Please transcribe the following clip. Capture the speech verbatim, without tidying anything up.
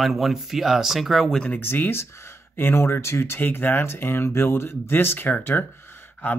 One uh, Synchro with an Xyz in order to take that and build this character. Um,